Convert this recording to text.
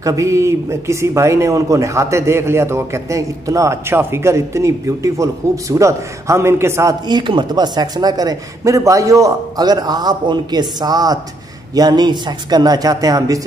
कभी किसी भाई ने उनको नहाते देख लिया तो वो कहते हैं इतना अच्छा फिगर, इतनी ब्यूटीफुल खूबसूरत, हम इनके साथ एक मरतबा सेक्स ना करें। मेरे भाइयों, अगर आप उनके साथ यानी सेक्स करना चाहते हैं, हम।